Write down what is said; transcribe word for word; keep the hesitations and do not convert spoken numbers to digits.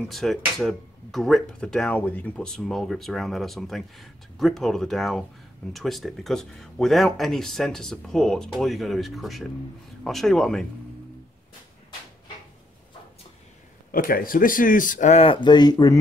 To, to grip the dowel with. You can put some mole grips around that or something to grip hold of the dowel and twist it, because without any center support, all you're going to do is crush it. I'll show you what I mean. Okay, so this is uh, the